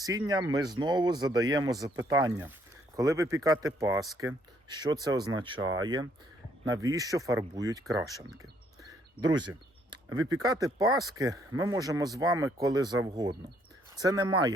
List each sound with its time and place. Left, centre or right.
0.0 s speech: centre
10.2 s speech: centre